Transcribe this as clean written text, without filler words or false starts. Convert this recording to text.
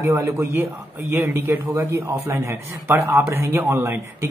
वाले को ये इंडिकेट होगा कि ऑफलाइन है, पर आप रहेंगे ऑनलाइन, ठीक।